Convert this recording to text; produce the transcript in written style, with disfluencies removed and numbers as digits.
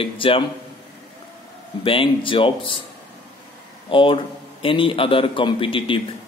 Exam, bank jobs or any other competitive